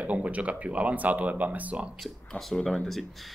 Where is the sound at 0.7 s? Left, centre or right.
Right.